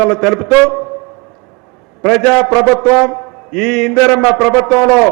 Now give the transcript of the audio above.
తెలుపుతూ, ప్రజా ప్రభుత్వం ఈ ఇందిరమ్మ ప్రభుత్వంలో.